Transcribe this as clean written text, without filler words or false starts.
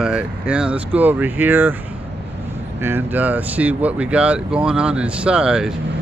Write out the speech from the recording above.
But yeah, let's go over here and see what we got going on inside.